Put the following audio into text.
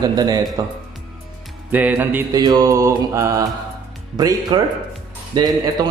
Ganda na ito. Then, nandito yung breaker. Then, ito.